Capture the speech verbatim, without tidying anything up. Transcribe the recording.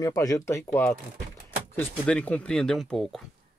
Minha Pajero T R quatro, pra vocês poderem compreender um pouco.